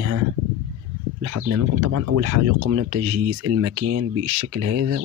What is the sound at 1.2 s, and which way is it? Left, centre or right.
Speech, right.